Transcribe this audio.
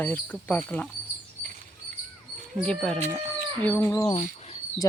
இருக்குது, பார்க்கலாம். இங்கே பாருங்கள், இவங்களும்.